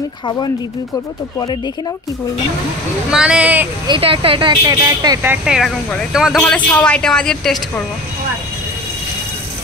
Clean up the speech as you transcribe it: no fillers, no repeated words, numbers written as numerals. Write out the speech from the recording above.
আমি খাবো আর রিভিউ করবো, তো পরে দেখে নাও কি করলাম। মানে এটা একটা, এটা একটা, এটা একটা, এটা একটা, এরকম করে তোমার দোকানে সব আইটেম আজকে টেস্ট করবো।